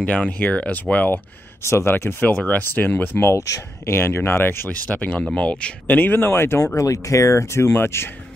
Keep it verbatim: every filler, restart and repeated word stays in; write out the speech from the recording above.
Down here as well, so that I can fill the rest in with mulch and you're not actually stepping on the mulch. And even though I don't really care too much